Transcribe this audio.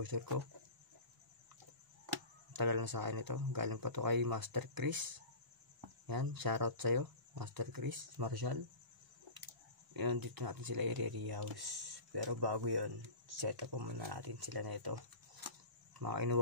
Ko. Tagal na sa akin ito. Galing pa to kay Master Chris. Yan, shoutout sa'yo, Master Chris Marshall. Yan, dito natin sila i-rehouse. Pero bago yun, set up muna natin sila na ito. Mga kinuha.